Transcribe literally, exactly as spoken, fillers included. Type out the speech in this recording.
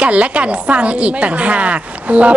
กันและกันฟังอีกต่างหาก